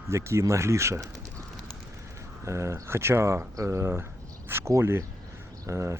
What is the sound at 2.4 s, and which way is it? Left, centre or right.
Speech, right.